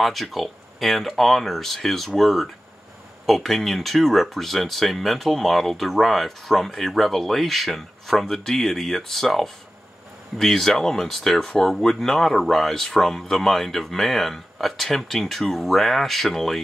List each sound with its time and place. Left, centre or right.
0.0 s speech: centre